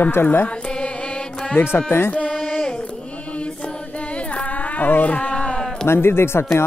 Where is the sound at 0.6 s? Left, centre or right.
Left.